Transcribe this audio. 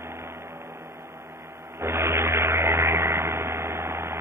(no speech)